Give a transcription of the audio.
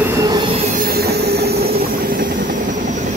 (no speech)